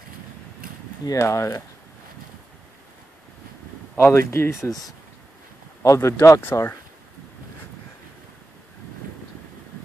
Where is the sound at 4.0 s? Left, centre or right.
Left.